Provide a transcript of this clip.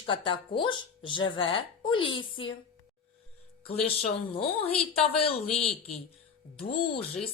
Також живе у лісі. Клишоногий та великий, дуже.